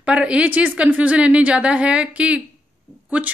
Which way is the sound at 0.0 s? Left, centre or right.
Centre.